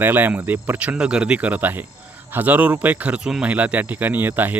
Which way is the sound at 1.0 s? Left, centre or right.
Centre.